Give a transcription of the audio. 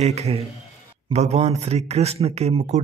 एक है। भगवान श्री कृष्ण के मुकुट।